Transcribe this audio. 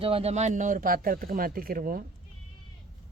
கொஞ்சம் கொஞ்சமாக இன்னொரு பாத்திரத்துக்கு மாற்றிக்கிடுவோம்.